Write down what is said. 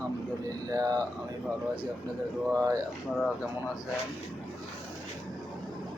আলহামদুলিল্লাহ, আমি ভালো আছি আপনাদের দোয়ায়। আপনারা কেমন আছেন?